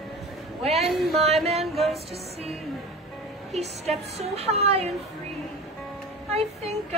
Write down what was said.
When my man goes to sea, he steps so high and free. I think.